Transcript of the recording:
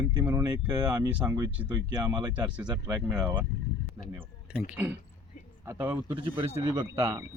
विनंती म्हणून एक आम्ही सांगू इच्छितो की आम्हाला 400चा ट्रॅक मिळावा. धन्यवाद. Thank you. आता उत्तूरची परिस्थिती बघता.